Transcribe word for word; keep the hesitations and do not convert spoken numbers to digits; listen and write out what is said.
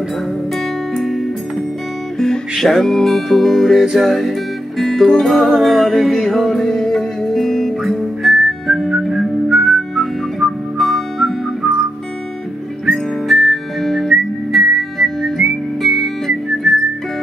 শ্যামপুরে যায় তোমার বিহনে।